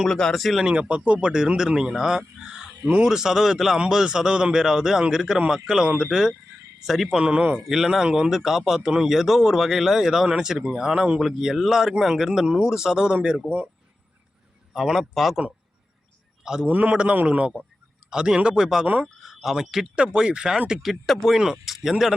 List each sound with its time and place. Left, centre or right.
0.0 s a man's voice: centre
0.6 s speech: centre
1.5 s a man's voice: centre
7.2 s speech: centre
7.5 s speech: centre
14.7 s a man's voice: centre
16.4 s a man's voice: centre
16.6 s speech: right; by 18.9 s centre
19.0 s speech: centre
20.0 s speech: centre
20.8 s a man's voice: centre
21.3 s speech: centre